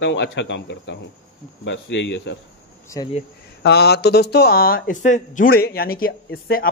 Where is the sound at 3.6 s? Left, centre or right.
Left.